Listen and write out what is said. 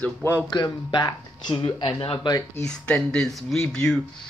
Welcome back to another EastEnders review.